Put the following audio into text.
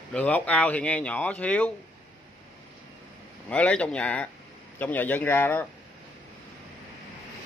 Đường ốc ao thì nghe nhỏ xíu, mới lấy trong nhà dân ra đó.